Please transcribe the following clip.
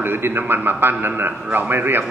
หรือดินน้ำมันมาปั้นนั้นนะเราไม่เรียก